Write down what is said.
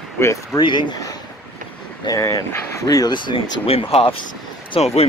With breathing and re-listening to Wim Hof's, some of Wim